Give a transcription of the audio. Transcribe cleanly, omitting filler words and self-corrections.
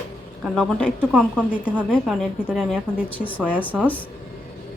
কারণ লবণটা একটু কম কম দিতে হবে, কারণ এর ভিতরে আমি এখন দিচ্ছি সয়া সস।